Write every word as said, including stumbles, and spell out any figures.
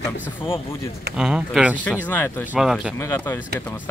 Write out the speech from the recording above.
Там ЦФО будет. Угу, то есть еще не знаю точно. То есть мы готовились к этому.